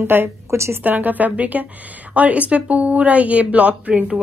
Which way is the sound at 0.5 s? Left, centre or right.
Right.